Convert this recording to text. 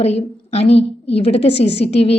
പറയും, അനി, ഇവിടുത്തെ CCTV.